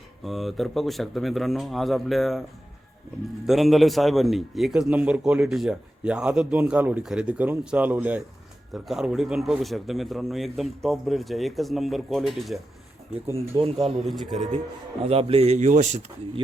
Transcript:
तर बघू शकता मित्रांनो, आज आपल्या दरंदले साहेबांनी एकच नंबर क्वालिटीच्या या आदत दोन कालवडी खरेदी करून चालवल्या आहेत. तर कारवडी पण बघू शकता मित्रांनो, एकदम टॉप ब्रेडच्या, एकच नंबर क्वालिटीच्या एकूण दोन कालवडींची खरेदी आज आपले युवा.